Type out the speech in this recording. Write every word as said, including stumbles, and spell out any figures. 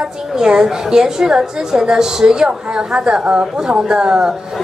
今年延续了之前的实用，还有它的呃不同的。